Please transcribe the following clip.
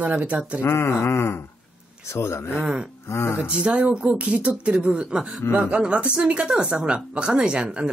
並べてあったりとか。うんうん。そうだね。うん。なんか時代をこう切り取ってる部分、まあ、私の見方はさ、ほら、わかんないじゃん。